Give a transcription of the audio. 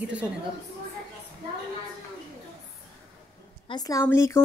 तो सोने दो। अस्सलाम वालेकुम।